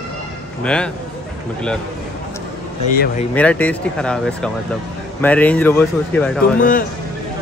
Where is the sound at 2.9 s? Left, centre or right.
Left.